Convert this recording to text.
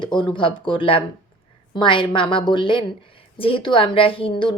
অনুভব করলাম। মায়ের মামা বললেন, যেহেতু আমরা হিন্দু।